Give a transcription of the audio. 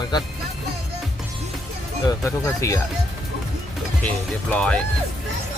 มันก็ เออก็ทุกสีอ่ะ โอเค เรียบร้อย